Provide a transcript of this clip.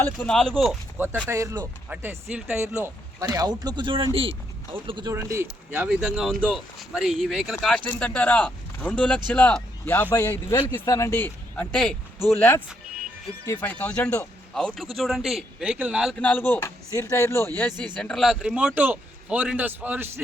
నాలుగు నాలుగు కొత్త టైర్లు, అంటే సీల్ టైర్లు. మరి అవుట్లుక్ చూడండి, అవుట్లుక్ చూడండి ఏ విధంగా ఉందో. మరి ఈ వెహికల్ కాస్ట్ ఎంత అంటారా? 2,55,000కి ఇస్తానండి. అంటే 2,55,000. అవుట్లుక్ చూడండి, వెహికల్ నాలుగు నాలుగు సీల్ టైర్లు, AC, central lock, remote, four windows, power.